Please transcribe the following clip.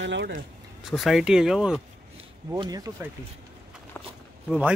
Allowed है? Society है क्या वो? वो नहीं है सोसाइटी। वो भाई।